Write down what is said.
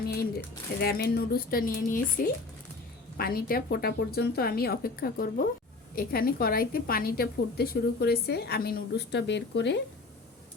আমি এই র্যামেন নুডলসটা নিয়ে নিয়েছি। পানিটা ফোটা পর্যন্ত আমি অপেক্ষা করব। এখানে কড়াইতে পানিটা ফুটতে শুরু করেছে। আমি নুডলসটা বের করে।